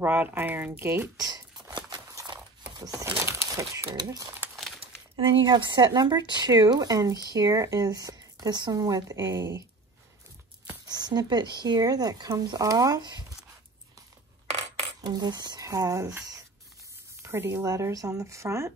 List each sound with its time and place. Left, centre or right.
0.0 s speech: right
1.2 s a sound: right
3.1 s crumpling: right
3.9 s speech: right
4.4 s crumpling: right
5.4 s speech: right
10.9 s speech: right
15.0 s speech: right
17.2 s speech: right
17.6 s speech: right